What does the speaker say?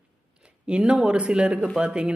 இன்னும் ஒரு சிலருக்கு பார்த்திங்கன்னா.